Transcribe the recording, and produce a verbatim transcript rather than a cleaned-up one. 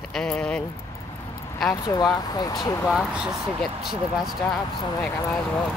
And I have to walk like two blocks just to get to the bus stop, so I'm like, I might as well.